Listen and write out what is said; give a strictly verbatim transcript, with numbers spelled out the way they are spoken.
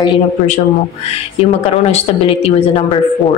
Din ng person mo, yung magkaroon ng stability with the number four.